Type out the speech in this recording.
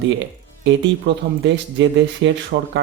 দিয়ে। এটিই প্রথম দেশ যে দেশের সরকার।